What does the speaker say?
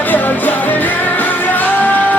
별자리를.